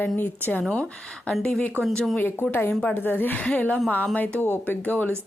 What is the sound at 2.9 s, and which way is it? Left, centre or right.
Speech, left.